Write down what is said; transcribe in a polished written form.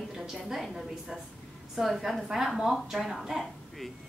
To the gender and the races. So if you want to find out more, join our lab.